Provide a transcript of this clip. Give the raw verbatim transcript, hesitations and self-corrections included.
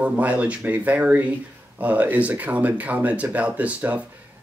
Mileage may vary, uh, is a common comment about this stuff.